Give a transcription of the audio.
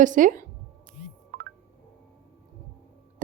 જશે.